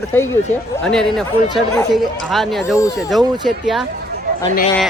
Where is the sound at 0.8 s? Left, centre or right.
Centre.